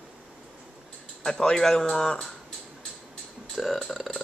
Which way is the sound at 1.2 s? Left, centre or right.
Centre.